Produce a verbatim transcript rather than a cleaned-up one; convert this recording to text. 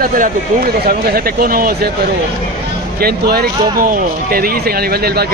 A tu público, sabemos que se te conoce, pero quién tú eres y cómo te dicen a nivel del básquet.